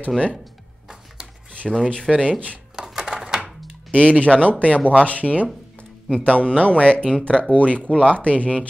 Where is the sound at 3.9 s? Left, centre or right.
Left.